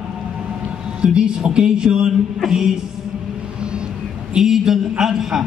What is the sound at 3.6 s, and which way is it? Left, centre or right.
Music, right.